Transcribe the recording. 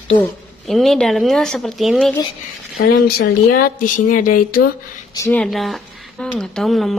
Tuh, ini dalamnya seperti ini guys. Kalian bisa lihat di sini ada itu, di sini ada nggak tahu nomor.